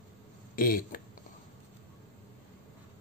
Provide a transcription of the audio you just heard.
1.